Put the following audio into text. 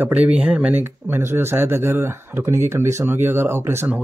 कपड़े भी हैं। मैंने सोचा शायद अगर रुकने की कंडीशन होगी, अगर ऑपरेशन हो।